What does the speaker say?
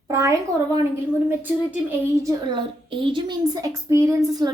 പ്രായം കുറവാണെങ്കിലും ഒരു മെച്യൂരിറ്റിയും ഏജ് ഉള്ള, age means experiences ഉള്ള.